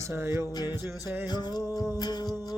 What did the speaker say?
사용해주세요.